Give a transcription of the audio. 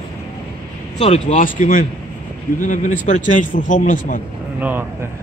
Sorry to ask you, man. You don't have any spare change for homeless man? No.